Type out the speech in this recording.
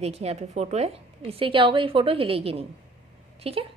देखिए यहाँ पे फोटो है, इससे क्या होगा, ये फोटो हिलेगी नहीं, ठीक है।